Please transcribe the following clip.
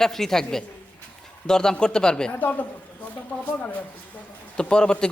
Free থাকবে, দরদাম করতে পারবে। হ্যাঁ, দরদাম করতে, দরদাম করার পর গাড়ি ভাড়া। তো পরবর্তী।